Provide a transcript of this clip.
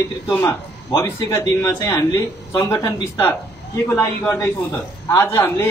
नेतृत्वमा भविष्यका दिनमा चाहिँ हामीले संगठन विस्तार के को लागि गर्दैछौँ त? आज हामीले।